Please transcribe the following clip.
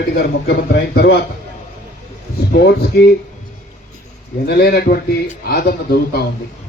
రెడ్డి గారు ముఖ్యమంత్రి అయిన తర్వాత స్పోర్ట్స్ కి ఎనలేనటువంటి ఆదరణ జరుగుతూ ఉంది.